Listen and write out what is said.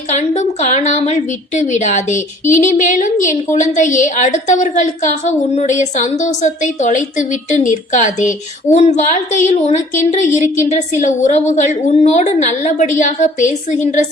கண்டும் காணாமல் விட்டு விடாதே. இனிமேலும் என் குழந்தையே, அடுத்தவர்களுக்காக உன்னுடைய சந்தோஷத்தை தொலைத்துவிட்டு நிற்காதே. உன் வாழ்க்கையில் உனக்கென்று இருக்கின்ற சில உறவுகள், உன்னோடு நல்லபடியாக பேசுகின்ற.